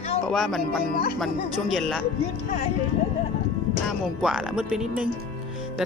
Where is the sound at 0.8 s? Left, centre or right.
Left.